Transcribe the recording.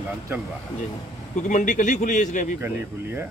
फिलहाल चल रहा है। जी, क्योंकि मंडी कल ही खुली है इसलिए अभी कल ही खुली है।